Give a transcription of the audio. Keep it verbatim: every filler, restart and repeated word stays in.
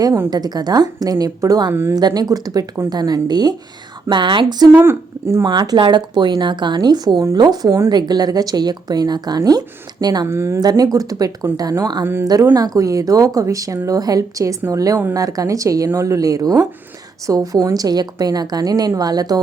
ఉంటుంది కదా. నేను ఎప్పుడూ అందరినీ గుర్తుపెట్టుకుంటానండి. మ్యాక్సిమం మాట్లాడకపోయినా కానీ, ఫోన్లో ఫోన్ రెగ్యులర్గా చేయకపోయినా కానీ నేను అందరినీ గుర్తుపెట్టుకుంటాను. అందరూ నాకు ఏదో ఒక విషయంలో హెల్ప్ చేసిన వాళ్ళే ఉన్నారు కానీ చెయ్యనోళ్ళు లేరు. సో ఫోన్ చేయకపోయినా కానీ నేను వాళ్ళతో.